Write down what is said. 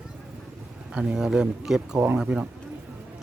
อันนี้ก็เริ่มเก็บของแล้วพี่น้อง